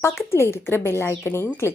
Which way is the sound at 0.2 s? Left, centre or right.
Left.